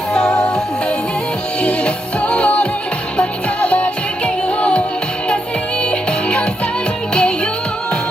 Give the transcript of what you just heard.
너는 그대 손을 꽉 잡아줄게요. 따스히 감싸줄게요.